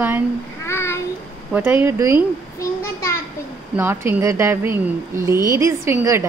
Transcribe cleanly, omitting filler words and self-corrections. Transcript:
Hi. What are you doing? Finger tapping. Not finger dabbing. Ladies finger.